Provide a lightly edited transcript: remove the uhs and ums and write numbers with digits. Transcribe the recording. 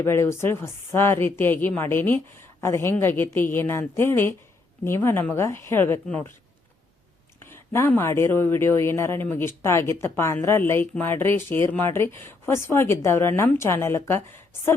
ಬೇಳೆ ಉಸಳಿ ಹೊಸ ರೀತಿಯಾಗಿ ಮಾಡೇನಿ. ಅದು ಹೆಂಗಾಗೈತಿ ಏನ ಅಂತೇಳಿ ನೀವು ನಮಗೆ ಹೇಳ್ಬೇಕು ನೋಡ್ರಿ. ನಾ ಮಾಡಿರೋ ವಿಡಿಯೋ ಏನಾರ ನಿಮಗೆ ಇಷ್ಟ ಆಗಿತ್ತಪ್ಪ ಅಂದ್ರೆ ಲೈಕ್ ಮಾಡಿರಿ, ಶೇರ್ ಮಾಡಿರಿ. ಹೊಸವಾಗಿದ್ದವ್ರ ನಮ್ಮ ಚಾನಲ್ಗೆ.